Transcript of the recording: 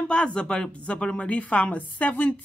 Zabarmari farmers, 70.